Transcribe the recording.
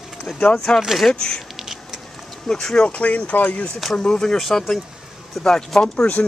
It does have the hitch. Looks real clean. Probably used it for moving or something. The back bumper's in